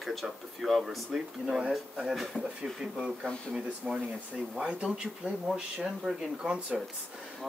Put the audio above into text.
Catch up a few hours sleep. You know, I had a few people come to me this morning and say, why don't you play more Schoenberg in concerts?